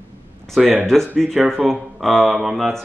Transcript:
So yeah, just be careful. I'm not